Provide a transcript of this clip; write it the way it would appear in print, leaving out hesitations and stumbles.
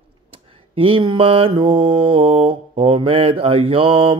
עמנו עומד היום.